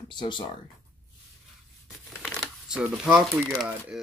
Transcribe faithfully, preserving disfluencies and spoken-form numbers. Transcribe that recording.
I'm so sorry. So the pop we got is.